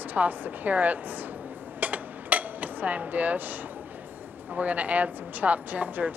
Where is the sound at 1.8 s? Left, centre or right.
Right.